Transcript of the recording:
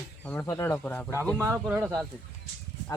હમણાં ફટાડો પર આપણે. કાબુ મારો પર હેડો ચાલશે. આ.